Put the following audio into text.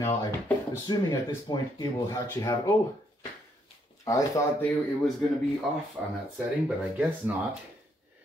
Now, I'm assuming at this point it will actually have, oh, I thought it was going to be off on that setting, but I guess not.